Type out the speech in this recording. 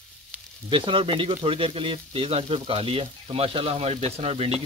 बेसन और भिंडी को थोड़ी देर के लिए तेज़ आंच पे पका लिया। तो माशाल्लाह हमारी बेसन और भिंडी की।